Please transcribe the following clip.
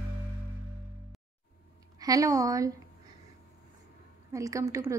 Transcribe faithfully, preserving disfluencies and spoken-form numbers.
Hello all, welcome to.